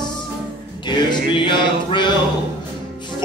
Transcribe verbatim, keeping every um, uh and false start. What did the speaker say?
Gives me a thrill.